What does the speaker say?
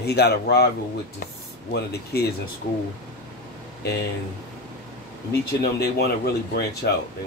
He got a rival with this, one of the kids in school, and Meech and them, they want to really branch out. They